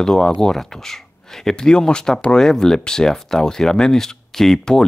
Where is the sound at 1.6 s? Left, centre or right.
Left.